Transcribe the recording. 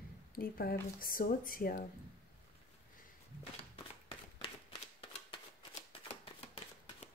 The Five of Swords here.